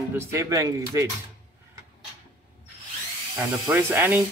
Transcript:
Save and exit. And press any